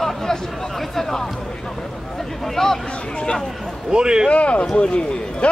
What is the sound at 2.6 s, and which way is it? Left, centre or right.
Speech, centre.